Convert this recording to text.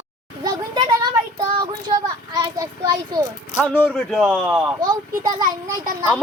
যেগুনতে টেকা পাইতো, অগুন সব আইজকু আইছো। খানোর বেটা। ও কিতা জানি না, ইতার নাম।